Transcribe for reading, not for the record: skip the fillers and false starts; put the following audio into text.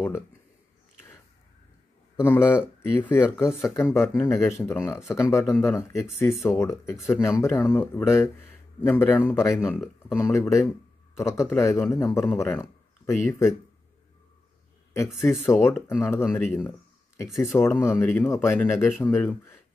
Odd. അപ്പോൾ നമ്മൾ if ചേർക്കുക, സെക്കൻഡ് പാർട്ടിന് നെഗേഷൻ തുടങ്ങുക. സെക്കൻഡ് പാർട്ട് എന്താണ്? X is odd. X ഒരു നമ്പറാണെന്ന്, ഇവിടെ നമ്പറാണെന്ന് പറയുന്നുണ്ട്. അപ്പോൾ നമ്മളിവിടെയും തുടക്കത്തിലായതുകൊണ്ട് നമ്പർ എന്ന് പറയണം. അപ്പോൾ if X is odd എന്നാണ് തന്നിരിക്കുന്നത്. X is odd എന്ന് തന്നിരിക്കുന്നു. അപ്പോൾ അതിന്റെ നെഗേഷൻ എന്തെഴുതും?